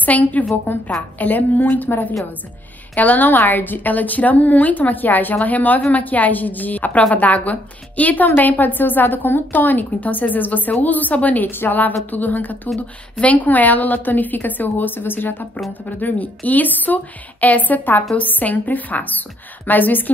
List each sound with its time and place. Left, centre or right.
0.0 s a woman's voice: left
12.6 s speech: centre
13.2 s a woman's voice: left